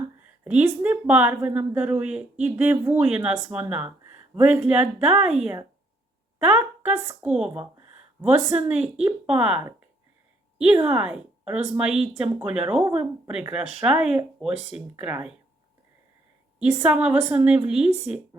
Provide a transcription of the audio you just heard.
Різні барви нам дарує і дивує нас вона. Виглядає так казково. Восени і парк, і гай розмаїттям кольоровим прикрашає осінь край. І саме восени в лісі.